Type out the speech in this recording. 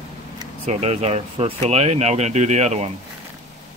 So there's our first fillet. Now we're going to do the other one.